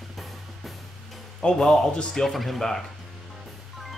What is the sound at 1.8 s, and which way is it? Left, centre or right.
Speech, left.